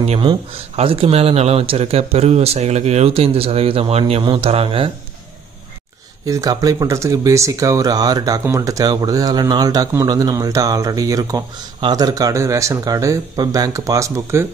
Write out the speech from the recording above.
மானியமும், அதுக்கு மேலே நிலம் வச்சிருக்க பெரு விவசாயிகளுக்கு 75% மானியமும் தராங்க. இதுக்கு அப்ளை பண்ணுறதுக்கு பேசிக்காக ஒரு 6 டாக்குமெண்ட் தேவைப்படுது. அதில் 4 டாக்குமெண்ட் வந்து நம்மள்ட்ட ஆல்ரெடி இருக்கும். ஆதார் card, ration card, இப்போ பேங்க் பாஸ்புக்கு.